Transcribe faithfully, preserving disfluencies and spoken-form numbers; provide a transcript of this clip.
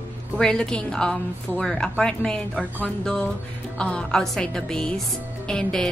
We're looking um, for apartment or condo uh, outside the base. And then